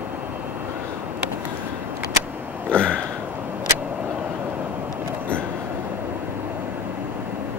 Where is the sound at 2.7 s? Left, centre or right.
Left.